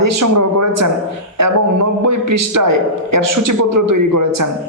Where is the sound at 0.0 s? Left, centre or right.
Right.